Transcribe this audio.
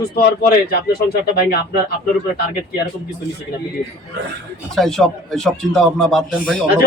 সুস্থ হওয়ার পরে যে আপনার সংসারটা ভেঙে আপনার আপনার উপরে টার্গেট কি এরকম কিছু নিছে কিনা ভিডিও? আচ্ছা, এইসব চিন্তা ভাবনা বাদ দেন ভাই। অন্য।